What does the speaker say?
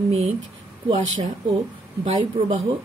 মেঘ, কুয়াশা ও বায়ুপ্রবাহ।